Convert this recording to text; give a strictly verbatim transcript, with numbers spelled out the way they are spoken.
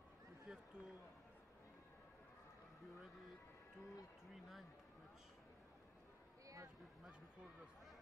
You have to be ready two, three, nine match. Yeah. Much, be- much before the.